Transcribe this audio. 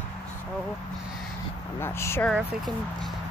So I'm not sure if we can.